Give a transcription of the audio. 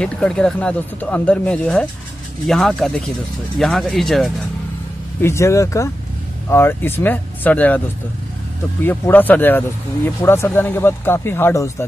Heat करके रखना है दोस्तों। तो अंदर में जो है यहाँ का देखिए दोस्तों, यहाँ का इस जगह का और इसमें सड़ जाएगा दोस्तों। तो ये पूरा सड़ जाएगा दोस्तों। ये पूरा सड़ जाने के बाद काफ़ी हार्ड होता है।